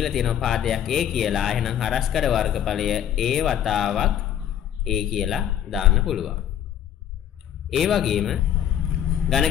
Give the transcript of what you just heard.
තියෙනවා පාදයක් A කියලා. එහෙනම් හරස්කඩ වර්ගඵලය A වතාවක් A කියලා දාන්න පුළුවන්. ඒ වගේම ඝන.